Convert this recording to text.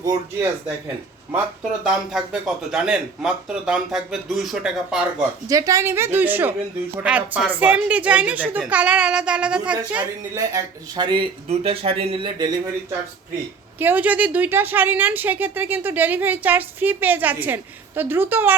Gorgeous দেখেন, মাত্র দাম থাকবে কত জানেন? মাত্র দাম থাকবে 200 টাকা পার গজ। যেটাই নিবে 200। নেবেন 200 টাকা পার গজ। সেম ডিজাইনে শুধু কালার আলাদা আলাদা থাকছে। শাড়ি নিলে এক শাড়ি, দুইটা শাড়ি নিলে delivery charge free. কেউ যদি দুইটা শাড়ি নেন সেক্ষেত্রে কিন্তু delivery charge free পেয়ে যাচ্ছেন। তো দ্রুত।